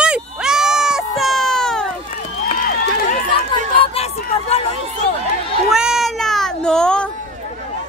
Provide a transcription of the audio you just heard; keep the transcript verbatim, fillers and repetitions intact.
¡Eso! ¡Huela! No.